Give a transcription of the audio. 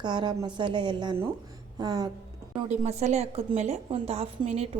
ಖಾರ ಮಸಾಲೆ ಎಲ್ಲನೂ. ನೋಡಿ, ಮಸಾಲೆ ಹಾಕಿದ್ಮೇಲೆ ಒಂದು ಹಾಫ್ ಮಿನಿಟ್.